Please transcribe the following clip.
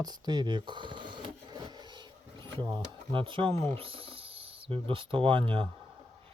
Рік. Все. На цьому доставання.